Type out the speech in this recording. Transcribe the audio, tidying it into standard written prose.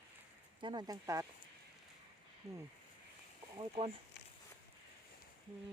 ยามนั้นจั่งตัด นี่ กองไว้ก่อน